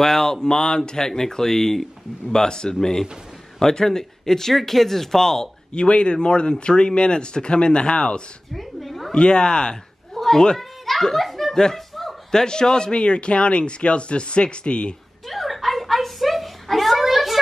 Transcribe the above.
Well, Mom technically busted me. I turned the, it's your kids' fault. You waited more than 3 minutes to come in the house. 3 minutes? Yeah. What? What? That was my fault. That shows me your counting skills to 60. Dude, I said.